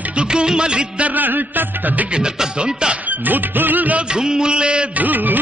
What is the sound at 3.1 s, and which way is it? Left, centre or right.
Music, right.